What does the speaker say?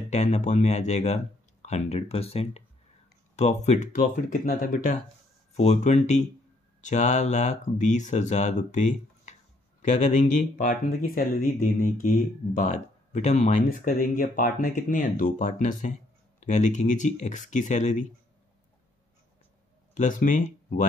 10 upon में आ जाएगा 100%। Profit कितना था बेटा 420, 4,20,000 रुपये। क्या करेंगे, पार्टनर की सैलरी देने के बाद बेटा माइनस करेंगे। अब पार्टनर कितने हैं, दो पार्टनर्स हैं, तो यहाँ लिखेंगे जी एक्स की सैलरी प्लस में वाई।